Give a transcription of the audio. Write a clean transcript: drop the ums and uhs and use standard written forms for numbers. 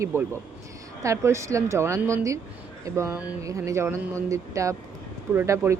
কী বলবো। তারপর এসেছিলাম জগন্নাথ মন্দির, এবং এখানে জগন্নাথ মন্দিরটা পুরোটা।